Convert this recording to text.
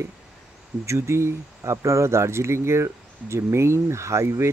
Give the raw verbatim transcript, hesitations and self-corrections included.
যদি আপনারা দার্জিলিংয়ের যে মেইন হাইওয়ে।